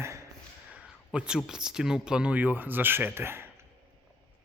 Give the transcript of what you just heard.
Оцю стіну планую зашити.